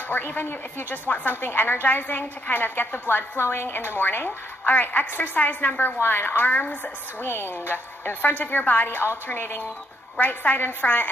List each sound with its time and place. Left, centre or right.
0.1 s a woman's voice: left
4.6 s a woman's voice: left
7.2 s a woman's voice: left
10.1 s a woman's voice: left